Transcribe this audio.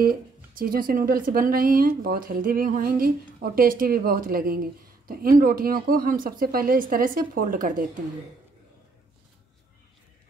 चीज़ों से नूडल्स बन रही हैं, बहुत हेल्दी भी होंगी और टेस्टी भी बहुत लगेंगे। तो इन रोटियों को हम सबसे पहले इस तरह से फोल्ड कर देते हैं।